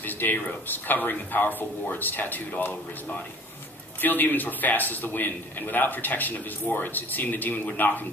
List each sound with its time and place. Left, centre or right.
0.0 s a man's voice: left